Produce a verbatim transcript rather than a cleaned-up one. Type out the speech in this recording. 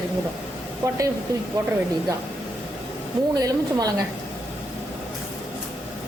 கொட்டையை தூக்கி போட்டுற வேண்டியது தான். மூணு எலுமிச்சை பழங்க.